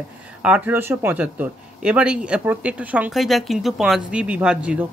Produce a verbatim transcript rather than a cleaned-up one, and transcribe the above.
আঠেরোশো পঁচাত্তর। এবার এই প্রত্যেকটা সংখ্যাই দেখ কিন্তু পাঁচ দিয়ে বিভাজিত।